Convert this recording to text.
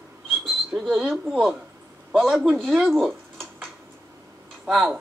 Chega aí, porra. Falar contigo. Fala.